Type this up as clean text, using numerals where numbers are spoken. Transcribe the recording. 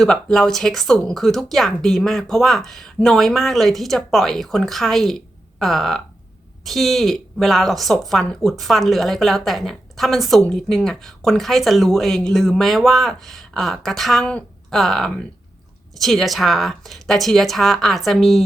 คือแบบเราเช็คสูงคือทุกอย่างดีมาก เพราะว่าน้อยมากเลยที่จะปล่อยคนไข้ ที่เวลาเราสบฟันอุดฟันหรืออะไรก็แล้วแต่เนี่ย ถ้ามันสูงนิดนึงอ่ะคนไข้จะรู้เองหรือแม้ว่า กระทั่ง ฉีดยาชา แต่ฉีดยาชาอาจจะมี